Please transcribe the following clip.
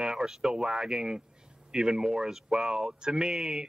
are still lagging even more as well. To me,